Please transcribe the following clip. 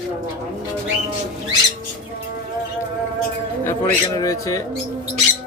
তারপর এখানে রয়েছে।